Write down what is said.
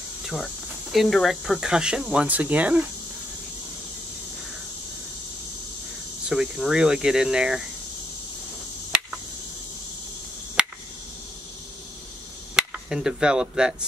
To our indirect percussion once again, so we can really get in there and develop that